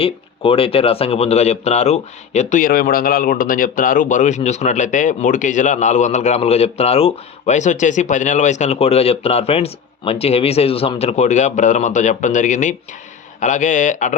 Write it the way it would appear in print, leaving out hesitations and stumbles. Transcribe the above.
కోడి అయితే రసంగి పుంజుగా చెప్తున్నారు. ఎత్తు 23 అంగుళాలు ఉంటుందని చెప్తున్నారు. బరువు విషయం చూసుకున్నట్లయితే 3 కేజీల 400 గ్రాములుగా చెప్తున్నారు. వయసు వచ్చేసి 10 నెలల వయసు కలిగిన కోడిగా చెప్తున్నారు ఫ్రెండ్స్. మంచి హెవీ సైజుకు సంబంధించిన కోడిగా బ్రదర్ మనతో చెప్పడం జరిగింది. అలాగే అడ్రస్.